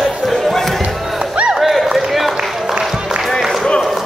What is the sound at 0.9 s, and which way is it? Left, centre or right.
Crowd, centre.